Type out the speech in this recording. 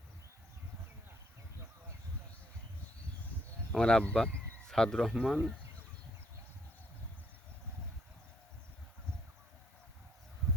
আমার আব্বা সাদ রহমান।